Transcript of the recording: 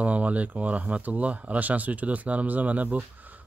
Assalomu alaykum va rahmatulloh. Arashan suyuvchi do'stlarimiz, mana bu.